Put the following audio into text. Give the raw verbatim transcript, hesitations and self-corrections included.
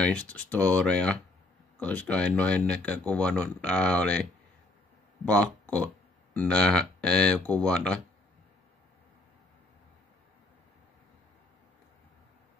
Storeja, koska en ole ennenkään kuvannut. Tää oli pakko nähdä, ei kuvata.